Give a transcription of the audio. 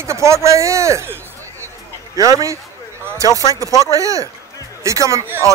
The park right here. You heard me? Tell Frank the park right here. He coming. Oh.